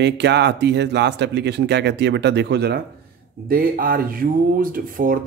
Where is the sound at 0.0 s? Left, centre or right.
Right.